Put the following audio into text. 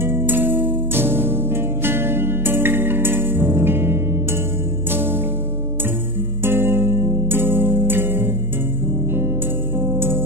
(no speech)